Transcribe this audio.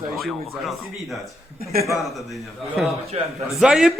Nic nie widać. Bana ta dynia. Zajebi...